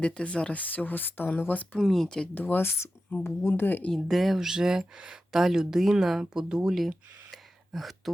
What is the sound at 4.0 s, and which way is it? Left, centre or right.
Speech, centre.